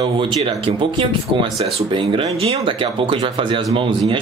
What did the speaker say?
Eu vou tirar aqui um pouquinho, que ficou um excesso bem grandinho. Daqui a pouco a gente vai fazer as mãozinhas.